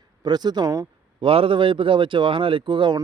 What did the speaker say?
ప్రస్తుతం వారధి వైపుగా వచ్చే వాహనాలు ఎక్కువగా.